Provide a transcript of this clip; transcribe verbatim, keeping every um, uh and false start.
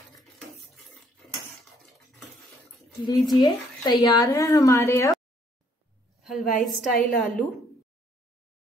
लीजिए, तैयार है हमारे अब हलवाई स्टाइल आलू।